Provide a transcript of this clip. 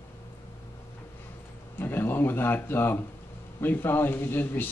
Okay, along with that, we did receive.